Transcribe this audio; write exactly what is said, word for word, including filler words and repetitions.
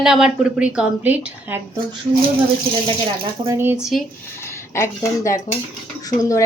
আমার পুরোপুরি কমপ্লিট। একদম সুন্দরভাবে চিকেনটাকে রান্না করে নিয়েছি। একদম দেখো সুন্দর।